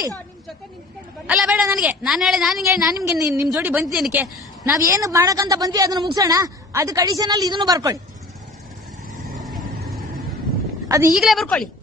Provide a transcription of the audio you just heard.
ಅಲ್ಲ, ಬೇಡ ನನಗೆ. ನಾನು ಹೇಳಿ, ನಾನು ನಿಮ್ಗೆ ನಿಮ್ ಜೋಡಿ ಬಂದಿದ್ದೇನಕ್ಕೆ? ನಾವ್ ಏನು ಮಾಡಕಂತ ಬಂದ್ವಿ ಅದನ್ನ ಮುಗ್ಸೋಣ. ಅದಕ್ಕೆ ಅಡಿಷನಲ್ ಇದನ್ನು ಬರ್ಕೊಳ್ಳಿ, ಅದನ್ನ ಈಗಲೇ ಬರ್ಕೊಳ್ಳಿ.